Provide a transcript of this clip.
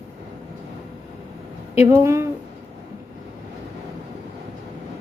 এবং।